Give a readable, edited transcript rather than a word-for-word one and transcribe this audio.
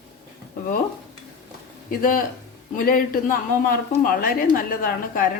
അപ്പോൾ ഇത് മുലയൂട്ടുന്ന അമ്മമാർക്കും വളരെ നല്ലതാണ്. കാരണം